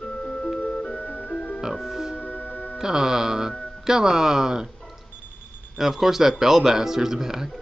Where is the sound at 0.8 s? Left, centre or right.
Left.